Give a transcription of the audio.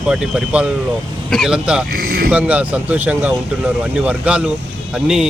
Party పరిపాలనలో ప్రజలంతా సుఖంగా సంతోషంగా ఉంటున్నారు. అన్ని వర్గాలు అన్ని.